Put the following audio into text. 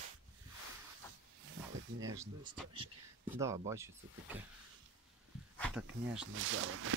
Але ніжно. Да, бачу, це таке. Так ніжно взяло.